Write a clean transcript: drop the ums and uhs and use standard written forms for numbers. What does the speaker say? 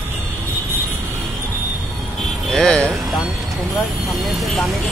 হ্যাঁ। তোমরা সামনে এসে ডানে।